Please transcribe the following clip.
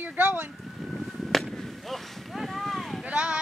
You're going. Good eye. Good eye.